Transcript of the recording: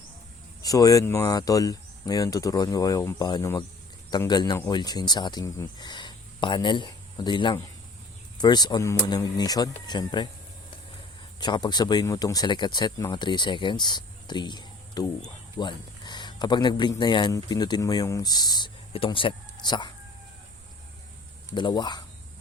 So ayun mga tol, ngayon tuturuan ko kayo kung paano magtanggal ng oil change sa ating panel. Madali lang. First, on muna ng ignition, syempre. Tsaka pagsabayin mo tong select at set, mga 3 seconds. 3, 2, 1. Kapag nag-blink na yan, pindutin mo yung itong set sa dalawa.